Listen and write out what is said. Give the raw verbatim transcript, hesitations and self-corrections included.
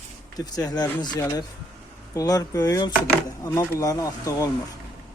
Dipçəklərimiz gəlib. Bunlar böyük ölçüdədir, amma bunların altlığı olmur.